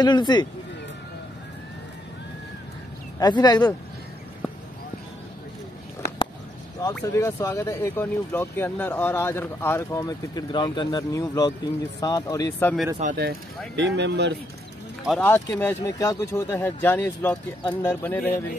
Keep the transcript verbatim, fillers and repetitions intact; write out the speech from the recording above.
लुलसी ऐसी फेंक दो। तो आप सभी का स्वागत है एक और न्यू ब्लॉग के अंदर। और आज आ रखा हूँ मैं क्रिकेट ग्राउंड के अंदर new blog team के साथ, और ये सब मेरे साथ है टीम मेंबर्स। और आज के मैच में क्या कुछ होता है जानिए इस ब्लॉग के अंदर, बने रहे।